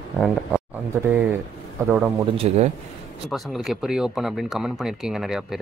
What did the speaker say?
And அந்த டே அதோட முடிஞ்சுது. பசங்களுக்கு எப்போ ரீஓப்பன் அப்படின்னு கமெண்ட் பண்ணியிருக்கீங்க நிறையா பேர்.